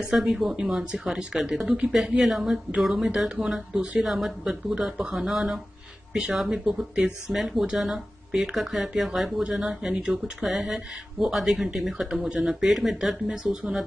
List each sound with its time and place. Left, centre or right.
0.1 s speech: centre
12.1 s speech: centre
12.4 s speech: centre